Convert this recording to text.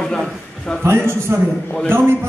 Panie Czesławie, dał mi pan